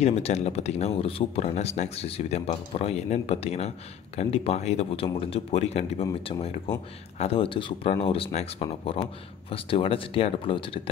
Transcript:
நம்ம சேனலில் பார்த்தீங்கன்னா ஒரு சூப்பரான ஸ்நாக்ஸ் ரெசிபி தான் பார்க்க போகிறோம். என்னென்னு பார்த்தீங்கன்னா கண்டிப்பாக ஆயுத பூஜை முடிஞ்சு பொரி கண்டிப்பாக மிச்சமாக இருக்கும். அதை வச்சு சூப்பரான ஒரு ஸ்நாக்ஸ் பண்ண போகிறோம். ஃபஸ்ட்டு வடைச்சட்டியை அடுப்பில் வச்சுட்டு.